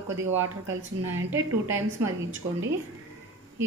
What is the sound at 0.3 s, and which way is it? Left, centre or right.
Speech, right.